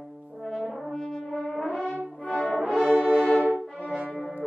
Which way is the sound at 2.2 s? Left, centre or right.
Centre.